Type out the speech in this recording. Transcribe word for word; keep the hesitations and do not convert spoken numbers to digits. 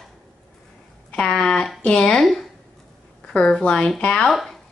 Uh, in, curved line out.